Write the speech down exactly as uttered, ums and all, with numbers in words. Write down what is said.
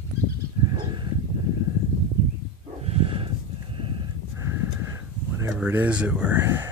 Whatever it is that we're